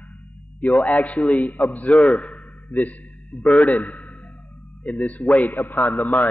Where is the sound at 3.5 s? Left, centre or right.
Centre.